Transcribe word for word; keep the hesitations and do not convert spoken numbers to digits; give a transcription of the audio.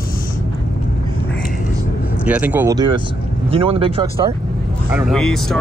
Yeah, I think what we'll do is, do you know when the big trucks start? I don't know. We start.